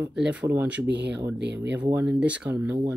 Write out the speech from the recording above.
Left for the 1 should be here or there. We have a 1 in this column, no 1.